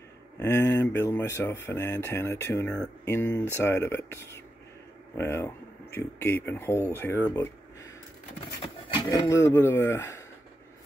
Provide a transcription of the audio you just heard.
And build myself an antenna tuner inside of it. Well, a few gaping holes here, but a little bit of a